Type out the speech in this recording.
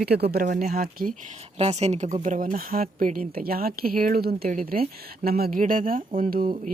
ಗೊಬ್ಬರವನ್ನೇ ಹಾಕಿ, ರಾಸಾಯನಿಕ ಗೊಬ್ಬರವನ್ನು ಹಾಕಬೇಡಿ ಅಂತ ಯಾಕೆ ಹೇಳುವುದು ಅಂತ ಹೇಳಿದರೆ, ನಮ್ಮ ಗಿಡದ ಒಂದು.